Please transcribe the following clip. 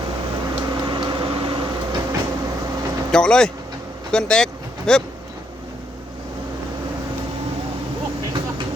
เจาะเลย เคลื่อนแตกฮึบ